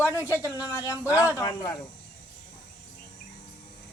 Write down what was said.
છે તમને મારે એમ બોલો તો. ફોન મારું.